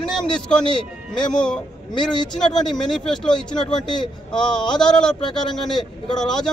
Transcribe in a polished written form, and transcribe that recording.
నిర్ణయం తీసుకొని మేము మీరు ఇచ్చినటువంటి మేనిఫెస్టోలో ఇచ్చినటువంటి ఆధారాల ప్రకారంగానే ఇక్కడ.